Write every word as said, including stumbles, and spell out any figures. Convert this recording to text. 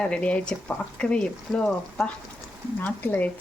Ready ஆயிடுச்சு. பார்க்கவே எவ்வளோ அப்பா நாக்கில்.